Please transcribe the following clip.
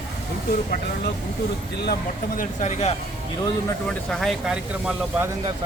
గుంటూరు పట్టణంలో గుంటూరు జిల్లా మొట్టమొదటిసారిగా ఈరోజు ఉన్నటువంటి సహాయ కార్యక్రమాల్లో భాగంగా.